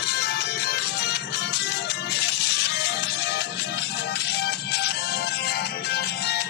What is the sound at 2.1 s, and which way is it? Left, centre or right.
Music, left.